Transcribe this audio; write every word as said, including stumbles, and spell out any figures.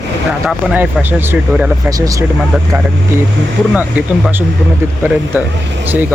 तर आता आपण आहे फॅशन स्ट्रीटवर. याला फॅशन स्ट्रीट म्हणतात, कारण की इथून पूर्ण इथूनपासून पूर्ण तिथपर्यंत सगळी.